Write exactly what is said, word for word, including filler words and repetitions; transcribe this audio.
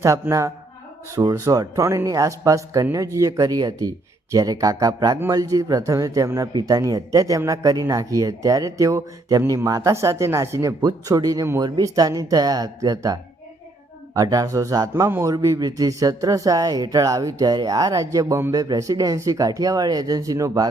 સ્થાપના સોળસો અઠ્ઠાણુંની આસપાસ કન્નૌજીએ કરી હતી. જ્યારે કાકા પ્રાગમલજી પ્રથમે તેમના પિતાની હત્યા તેમના કરી નાખી હતી, ત્યારે તેઓ તેમની માતા સાથે નાસીને ભુજ છોડીને મોરબી સ્થાનિક થયા હતા. અઢારસો સાતમાં મોરબી બ્રિટિશ છત્રછાયા હેઠળ આવ્યું ત્યારે આ રાજ્ય બોમ્બે પ્રેસિડેન્સી કાઠિયાવાડ એજન્સીનો ભાગ.